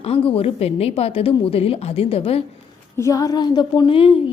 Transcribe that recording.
அங்கு ஒரு பெண்ணை பார்த்தது முதலில் அதிர்ந்தவர், யாரா இந்த பொண்ணு?